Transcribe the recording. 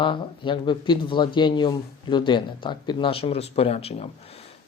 Якби під владінням людини, так, під нашим розпорядженням.